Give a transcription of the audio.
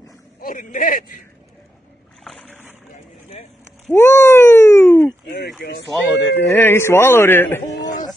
Oh, the net! Woo! There we go. He swallowed it. Yeah, he swallowed it.